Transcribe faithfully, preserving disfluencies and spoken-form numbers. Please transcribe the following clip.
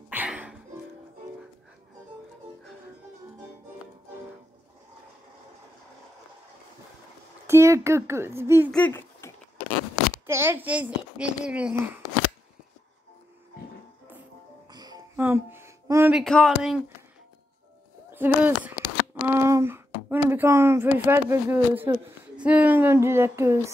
Dear Cuckoo, Um, I'm gonna be calling because um, we're gonna be calling Freddy Fazbear Goose. So, so I'm gonna do that goose.